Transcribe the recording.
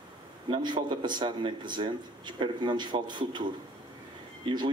Não nos falta passado nem presente, espero que não nos falte futuro. E os